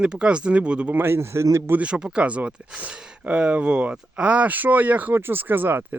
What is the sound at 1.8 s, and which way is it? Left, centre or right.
Speech, centre.